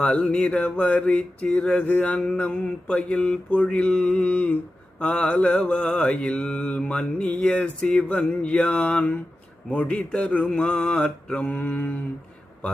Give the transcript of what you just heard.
பல்நிறவரிச் சிறகு அன்னம் பயில் பொழில் ஆலவாயில் மன்னிய சிவன் யான் மொழி தருமாற்றம்.